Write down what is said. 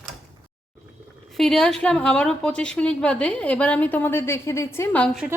ফিরে আসলাম আবারও 25 মিনিট বাদে। এবার আমি তোমাদের দেখিয়ে দিচ্ছি মাংসটা।